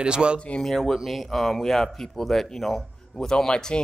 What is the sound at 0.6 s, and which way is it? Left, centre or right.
Speech, centre.